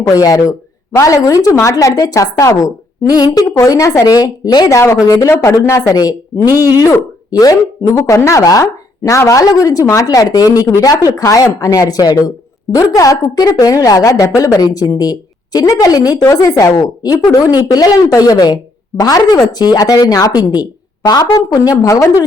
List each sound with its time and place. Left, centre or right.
0.1 s a woman's voice: left
3.6 s speech: left
4.0 s speech: left
4.7 s speech: left
5.2 s speech: left
6.7 s a woman's voice: left
16.3 s a woman's voice: left
18.2 s a woman's voice: left
21.8 s speech: left